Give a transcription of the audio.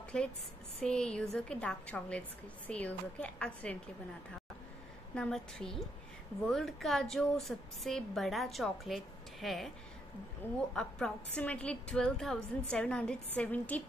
Chocolates से use होके, dark chocolates से यूज़ होके एक्सीडेंटली बना था। नंबर 3, वर्ल्ड का जो सबसे बड़ा चॉकलेट है वो अप्रॉक्सीमेटली 12,770।